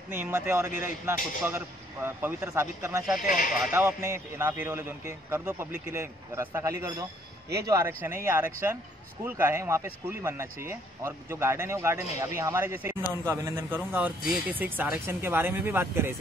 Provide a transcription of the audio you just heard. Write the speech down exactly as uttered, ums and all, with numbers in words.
इतनी हिम्मत है और अगर इतना खुद को अगर पवित्र साबित करना चाहते हो तो हटाओ अपने ना फेरे वाले जोन के, कर दो पब्लिक के लिए रास्ता खाली कर दो। ये जो आरक्षण है, ये आरक्षण स्कूल का है, वहाँ पे स्कूल ही बनना चाहिए और जो गार्डन है वो गार्डन है। अभी हमारे जैसे मैं उनका अभिनंदन करूंगा और तीन सौ छियासी आरक्षण के बारे में भी बात करें।